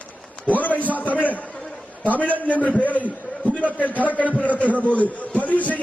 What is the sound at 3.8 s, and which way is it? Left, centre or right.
A man's voice, left.